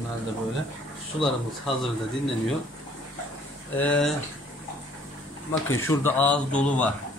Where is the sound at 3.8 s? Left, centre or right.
Centre.